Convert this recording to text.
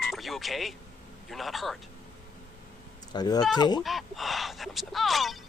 Are you okay? You're not hurt. Are you okay? Oh.